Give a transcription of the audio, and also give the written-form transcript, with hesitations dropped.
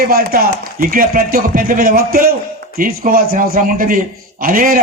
బాధ్యత ఇక్కడ ప్రతి ఒక్క పెద్ద పెద్ద భక్తులు తీసుకోవాల్సిన అవసరం ఉంటుంది. అదే.